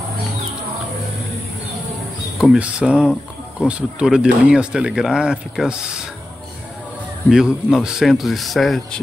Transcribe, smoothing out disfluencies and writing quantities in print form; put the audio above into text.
Comissão Construtora de Linhas Telegráficas, 1907.